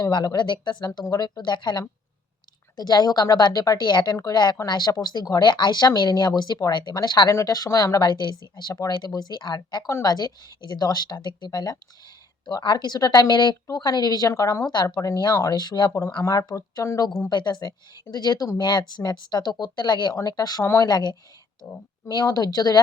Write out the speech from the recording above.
আমি ভালো করে দেখতেছিলাম, তোমাদেরও একটু দেখাইলাম। তো যাই হোক, আমরা birthday party attend করে এখন আয়সা পড়ছি ঘরে। আয়সা মেরে নিয়ে বসি পড়াইতে, মানে 9:30টার সময় আমরা বাড়িতে এসেছি, আয়সা পড়াইতে বসি। আর এখন বাজে এই যে 10টা, দেখতে পাইলাম। তো আর কিছুটা টাইম মেরে একটুখানি রিভিশন করামো, তারপরে নিয়ে অরে শুয়া পড়ম। আমার প্রচণ্ড ঘুম পাইতেছে, কিন্তু যেহেতু ম্যাথসটা তো করতে লাগে, অনেকটা সময় লাগে, তো মেয়েও ধৈর্য ধরে।